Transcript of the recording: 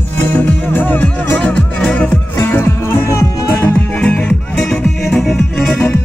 (no speech)